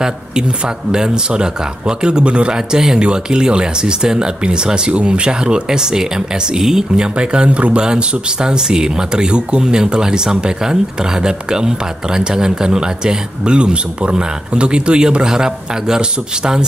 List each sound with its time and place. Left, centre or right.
0.9 s speech: centre
7.2 s speech: right